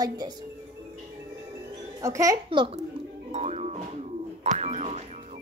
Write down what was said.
Like this. Okay, look.